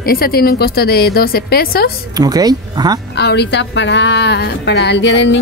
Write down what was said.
Esta tiene un costo de 12 pesos. Ok, ajá. Ahorita para el Día del Niño.